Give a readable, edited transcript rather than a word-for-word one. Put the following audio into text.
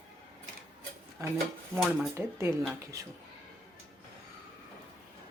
અને મોણ માટે તેલ નાખીશું.